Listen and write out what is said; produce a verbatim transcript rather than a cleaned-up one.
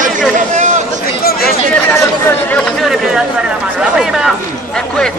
Sentite le opzioni, le opzioni prima di alzare la mano. La prima è questa.